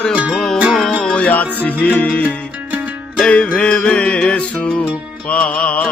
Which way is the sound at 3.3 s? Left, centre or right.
Left.